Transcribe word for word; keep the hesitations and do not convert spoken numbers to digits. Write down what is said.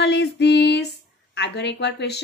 Is this? આગળ એકવાર question.